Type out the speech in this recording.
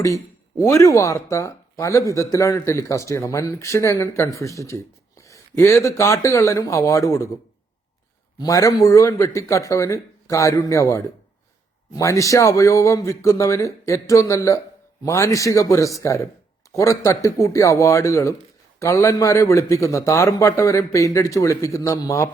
ഒരു വാർത്ത പല വിധത്തിലാണ് ടെലികാസ്റ്റ് ചെയ്യണം. മനുഷ്യനെ അങ്ങനെ കൺഫ്യൂഷൻ ചെയ്യും. ഏത് കാട്ടുകള്ളനും അവാർഡ് കൊടുക്കും. മരം മുഴുവൻ വെട്ടിക്കട്ടവന് കാരുണ്യ അവാർഡ്, മനുഷ്യ അവയവം വിൽക്കുന്നവന് ഏറ്റവും നല്ല മാനുഷിക പുരസ്കാരം, കുറെ തട്ടിക്കൂട്ടിയ അവാർഡുകളും കള്ളന്മാരെ വെളുപ്പിക്കുന്ന, താറുംപാട്ടവരെ പെയിന്റ് അടിച്ച് വെളുപ്പിക്കുന്ന.